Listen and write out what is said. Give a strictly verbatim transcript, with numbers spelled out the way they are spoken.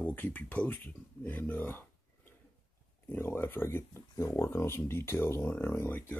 We'll keep you posted, and uh, you know, after I get you know working on some details on it and everything like that.